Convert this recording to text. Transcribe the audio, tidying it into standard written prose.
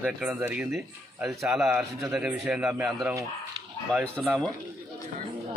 దక్కడం జరిగింది. అది చాలా హర్షించదగ్గ విషయంగా మేము అందరం భావిస్తున్నాము.